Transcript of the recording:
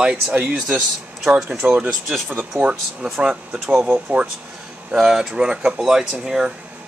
Lights. I use this charge controller just for the ports on the front, the 12-volt ports, to run a couple lights in here.